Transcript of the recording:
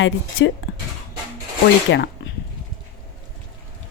അരിച്ച് ഒഴിക്കണം.